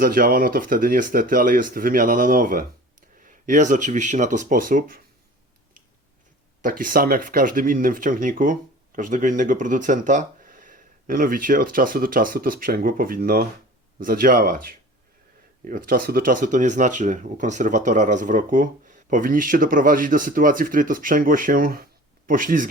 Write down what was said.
Zadziała, no to wtedy niestety, ale jest wymiana na nowe. Jest oczywiście na to sposób. Taki sam jak w każdym innym wciągniku, każdego innego producenta. Mianowicie od czasu do czasu to sprzęgło powinno zadziałać. I od czasu do czasu to nie znaczy u konserwatora raz w roku. Powinniście doprowadzić do sytuacji, w której to sprzęgło się poślizgnie.